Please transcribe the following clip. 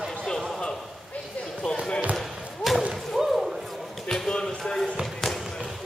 Så här. Så tar med. Det börjar med säga.